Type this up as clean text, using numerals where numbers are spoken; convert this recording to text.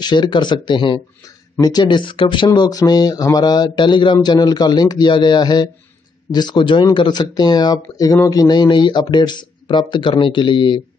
Share कर सकते हैं। नीचे डिस्क्रिप्शन बॉक्स में हमारा टेलीग्राम चैनल का लिंक दिया गया है, जिसको ज्वाइन कर सकते हैं आप इग्नू की नई नई अपडेट्स प्राप्त करने के लिए।